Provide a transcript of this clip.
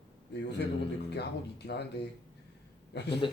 근데 요새도 근데 그렇게 하고 있긴 하는데. 근데.